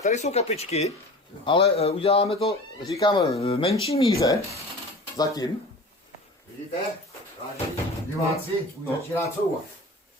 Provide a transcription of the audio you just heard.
Tady jsou kapičky, ale uděláme to, říkám, v menší míře. Zatím. Vidíte, vážení diváci, už začíná couvat.